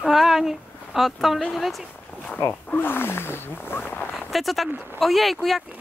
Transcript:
A nie. O, tam leci, leci. O. Te co tak. Ojejku, jak.